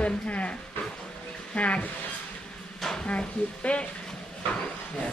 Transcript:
กิน5 ขีดเป๊ะ